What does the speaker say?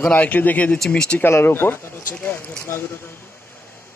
এখন আরেকটি দেখিয়ে দিচ্ছি মিষ্টি কালারের উপর।